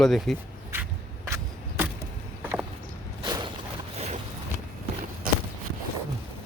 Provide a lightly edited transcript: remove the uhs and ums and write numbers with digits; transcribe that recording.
দেখি।